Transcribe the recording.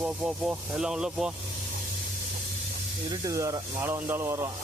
போ போ போ, எல்லாம் உள்ள போ. இருட்டுது வேற, மழை வந்தாலும் வரும்.